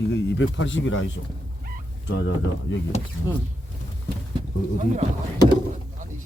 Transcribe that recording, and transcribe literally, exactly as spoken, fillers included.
이거 이백팔십이라 있어. 자, 자, 자, 여기. 어, 어디?